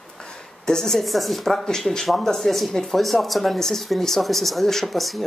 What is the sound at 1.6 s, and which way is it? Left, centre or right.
Speech, centre.